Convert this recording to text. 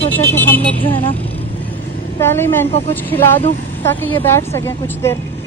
सोचा कि हम लोग जो है ना पहले ही मैं इनको कुछ खिला दूं ताकि ये बैठ सकें कुछ देर।